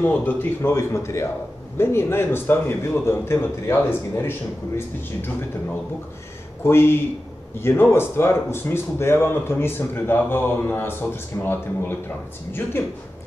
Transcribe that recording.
Do tih novih materijala. Meni je najjednostavnije bilo da vam te materijale izgenerišem koristeći Jupyter Notebook, koji je nova stvar u smislu da ja vama to nisam predavao na softverskim alatima u elektronici. Međutim,